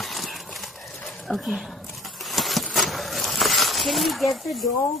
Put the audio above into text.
Okay. Can we get the door?